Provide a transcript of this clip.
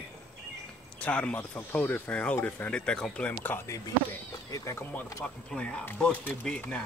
Tired of motherfucker. Hold it, fam. Hold it, fam. They think I'm playing. Caught they beat back. They think I'm motherfucking playing. I bust that bit now.